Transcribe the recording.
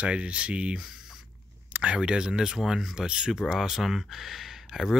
Excited to see how he does in this one, but super awesome. I really